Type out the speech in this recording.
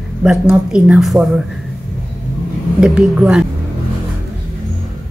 But not enough for the big one.